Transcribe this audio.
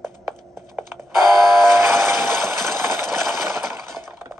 (no speech)